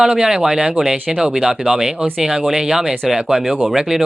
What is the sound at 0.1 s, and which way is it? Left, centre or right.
Speech, right.